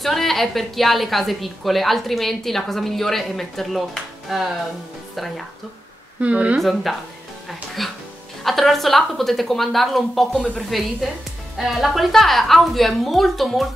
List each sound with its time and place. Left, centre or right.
0.0 s a woman's voice: centre
6.2 s speech: centre
6.6 s a woman's voice: centre